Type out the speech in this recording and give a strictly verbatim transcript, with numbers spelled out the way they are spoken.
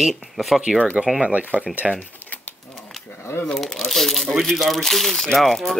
Eight? The fuck you are. Go home at like fucking ten. Oh, okay. I don't know. I thought you wanted Are we, do, are we still doing the same No.